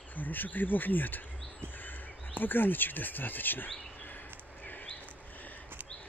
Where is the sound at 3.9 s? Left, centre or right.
Left.